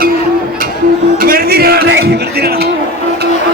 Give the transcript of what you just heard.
വെറുതെ. വെറുതെ.